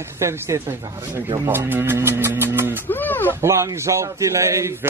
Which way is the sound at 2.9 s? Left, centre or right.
Left.